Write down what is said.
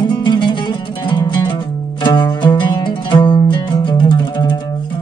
(no speech)